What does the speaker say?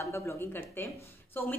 का ब्लॉगिंग करते हैं। सो उम्मीद।